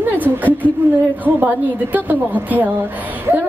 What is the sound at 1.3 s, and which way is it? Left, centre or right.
Speech, right.